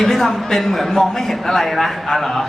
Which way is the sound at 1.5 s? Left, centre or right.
Centre.